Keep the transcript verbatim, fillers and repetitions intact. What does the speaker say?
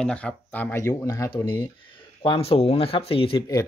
นะครับ ตามอายุนะฮะตัวนี้ความสูงนะครับ สี่สิบเอ็ด